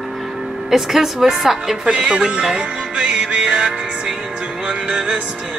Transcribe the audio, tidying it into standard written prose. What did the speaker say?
It's because we're sat in front of the window. Baby, I can seem to understand.